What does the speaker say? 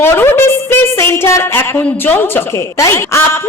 বড় display centre এখন জলচকে। তাই আপনার।